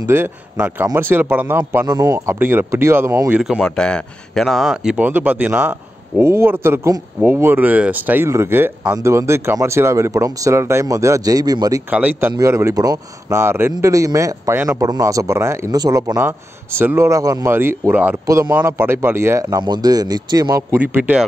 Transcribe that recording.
வந்து நான் கமர்ஷியல் படம் தான் பண்ணணும் அப்படிங்கிற பிடிவாதமாகவும் இருக்க மாட்டேன். ஏன்னா இப்போ வந்து பார்த்திங்கன்னா ஒவ்வொருத்தருக்கும் ஒவ்வொரு ஸ்டைல் இருக்குது. அது வந்து கமர்ஷியலாக வெளிப்படும். சில டைம் வந்து ஜெய்பி மாதிரி கலைத்தன்மையோடு வெளிப்படும். நான் ரெண்டுலேயுமே பயணப்படணும்னு ஆசைப்பட்றேன். இன்னும் சொல்லப்போனால் செல்வராகவன் மாதிரி ஒரு அற்புதமான படைப்பாளியை நாம் வந்து நிச்சயமாக குறிப்பிட்டே.